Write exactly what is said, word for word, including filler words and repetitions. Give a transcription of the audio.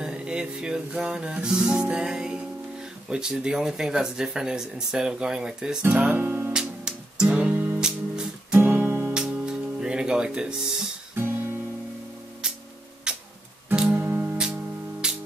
If you're gonna stay, which is the only thing that's different is instead of going like this, dun, dun, dun, you're gonna go like this.